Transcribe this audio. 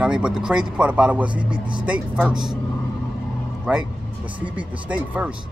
I mean, but the crazy part about it was he beat the state first, right? He beat the state first.